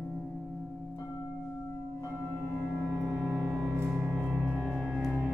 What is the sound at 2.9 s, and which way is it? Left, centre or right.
Music, centre.